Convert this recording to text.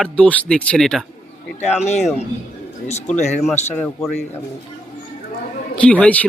দোষ দেখছেন এটা? এটা আমি স্কুলের হেডমাস্টারের উপরেই আমি। কি হয়েছিল?